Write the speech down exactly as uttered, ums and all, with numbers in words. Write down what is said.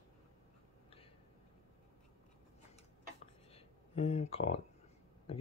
And call it.